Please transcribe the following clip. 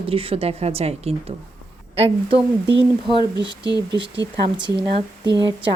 দৃশ্য দেখা যায় কিন্তু। একদম দিনভর বৃষ্টি বৃষ্টি থামছেই না। 3-এর 4।